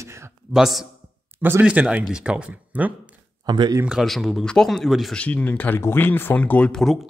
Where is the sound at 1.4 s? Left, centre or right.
Right.